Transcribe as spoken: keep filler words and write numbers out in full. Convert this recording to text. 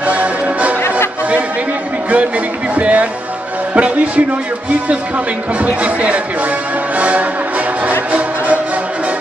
Maybe, maybe it could be good, maybe it could be bad, but at least you know your pizza's coming completely sanitary.